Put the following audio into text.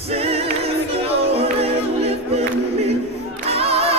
Since the Lord has lifted me.